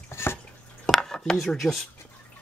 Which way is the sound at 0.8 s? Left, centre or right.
Centre.